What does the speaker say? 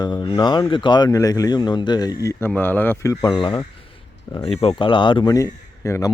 4 காலநிலைகளையும் வந்து நம்ம அழகாக ஃபீல் பண்ணலாம். இப்போ காலை 6 மணி. நம்ம.